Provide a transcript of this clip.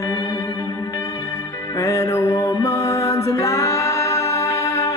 And a woman's life.